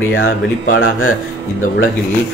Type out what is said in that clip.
வெளிப்பாடாக இந்த உலகில்.